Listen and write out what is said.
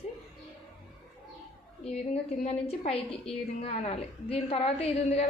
ఈ విధంగా కింద నుంచి పైకి ఈ విధంగా అనాలి. దీని తర్వాత ఇది ఉంది కదా.